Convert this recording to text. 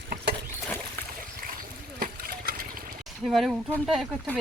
এবারে উঠোনটা এ করতে হবে।